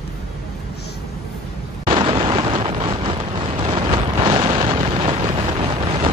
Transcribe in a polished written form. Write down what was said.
(no speech)